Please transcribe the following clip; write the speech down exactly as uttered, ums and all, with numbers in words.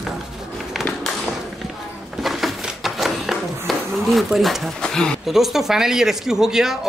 मुंडी ऊपर ही था। तो दोस्तों फाइनली ये रेस्क्यू हो गया।